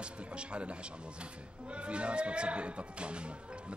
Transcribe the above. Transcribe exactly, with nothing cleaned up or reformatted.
بتلحش حالها لحش على الوظيفة، وفي ناس ما بتصدق انت تطلع منها.